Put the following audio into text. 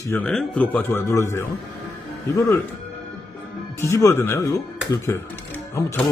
전에 구독과 좋아요 눌러주세요. 이거를 뒤집어야 되나요? 이거? 이렇게 한번 잡아.